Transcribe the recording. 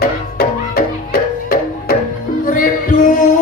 Rindu.